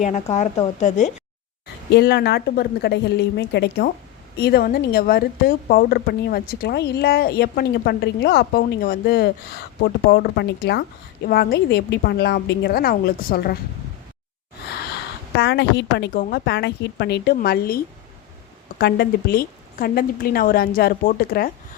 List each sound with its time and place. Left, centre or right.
0.0 s a woman's voice: left
1.9 s speech: left
15.4 s speech: left